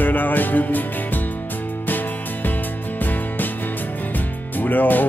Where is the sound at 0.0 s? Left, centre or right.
Left.